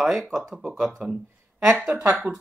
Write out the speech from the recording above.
হয় কথোপকথন। এক তো ঠাকুর।